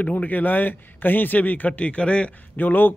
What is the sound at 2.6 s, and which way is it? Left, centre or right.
Speech, left.